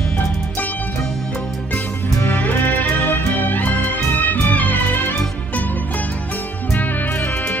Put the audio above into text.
(no speech)